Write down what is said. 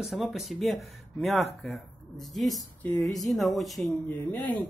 Сама по себе мягкая. Здесь резина очень мягенькая.